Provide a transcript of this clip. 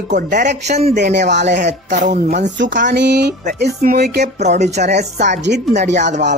को डायरेक्शन देने वाले हैं तरुण मनसुखानी। तो इस मूवी के प्रोड्यूसर है साजिद नडियादवाला।